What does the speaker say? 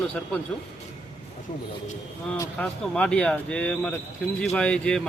સરપંચ છું. શું બનાવ બન્યો? ખાસ તો માઢિયા જે અમારે ખીમજીભાઈ જે.